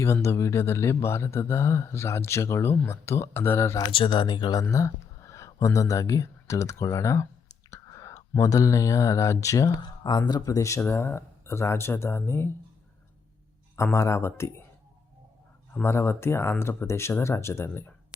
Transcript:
ಈ ಒಂದು ವಿಡಿಯೋದಲ್ಲಿ ಭಾರತದ ರಾಜ್ಯಗಳು ಮತ್ತು ಅದರ ರಾಜಧಾನಿಗಳನ್ನು ಒಂದೊಂದಾಗಿ ತಿಳಿದುಕೊಳ್ಳೋಣ. ಮೊದಲನೆಯ ರಾಜ್ಯ ಆಂಧ್ರ ಪ್ರದೇಶದ ರಾಜಧಾನಿ ಅಮರಾವತಿ. ಅಮರಾವತಿ ಆಂಧ್ರ ಪ್ರದೇಶದ ರಾಜಧಾನಿ.